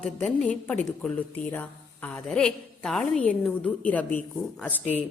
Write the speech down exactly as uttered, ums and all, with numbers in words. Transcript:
ಪಡೆದುಕೊಳ್ಳುತ್ತೀರಾ. ಆದರೆ ತಾಳ್ಮೆ ಎನ್ನುವುದು ಇರಬೇಕು ಅಷ್ಟೇ.